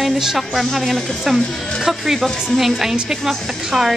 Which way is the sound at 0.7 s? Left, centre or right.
Centre.